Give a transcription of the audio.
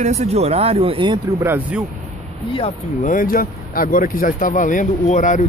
Diferença de horário entre o Brasil e a Finlândia, agora que já está valendo o horário.